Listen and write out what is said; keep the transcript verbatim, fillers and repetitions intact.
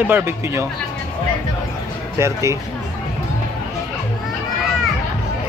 Barbecue nyo? thirty.